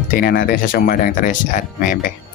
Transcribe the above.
Tingnan natin sa sumadang 3 at 9.